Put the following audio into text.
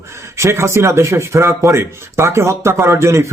শেখ হাসিনা দেশে ফেরার পরে তাকে হত্যা করার জন্য।